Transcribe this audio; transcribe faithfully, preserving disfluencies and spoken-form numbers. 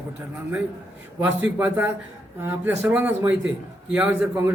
ठरणार नाही. वास्तविक पाहता आपल्या सर्वांनाच माहिती आहे की यावेळेस जर काँग्रेस.